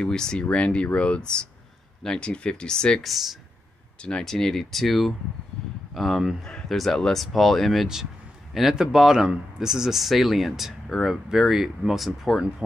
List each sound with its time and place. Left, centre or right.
0.0 s speech: centre
3.0 s speech: centre
4.2 s speech: centre
5.6 s a sound: centre
5.9 s speech: centre
6.4 s speech: centre
7.8 s speech: centre